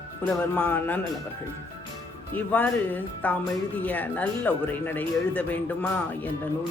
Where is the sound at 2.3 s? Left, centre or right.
Centre.